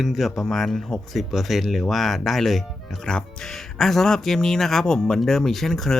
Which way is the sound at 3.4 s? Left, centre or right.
Centre.